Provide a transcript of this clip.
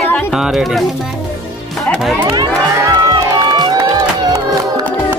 हाँ, रेडी।